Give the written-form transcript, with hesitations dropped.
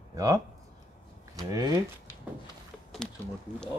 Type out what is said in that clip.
Ja. Okay. Sieht schon mal gut aus.